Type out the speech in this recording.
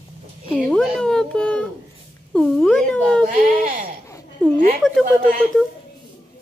ও বাবা, ও বাবা, ও কুতু কুতু কুতু।